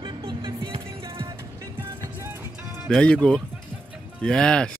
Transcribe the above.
There you go. Yes.